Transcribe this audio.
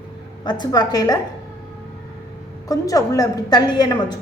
வச்சு பார்க்கையில் கொஞ்சம் உள்ளே இப்படி தள்ளியே நம்ம வச்சு.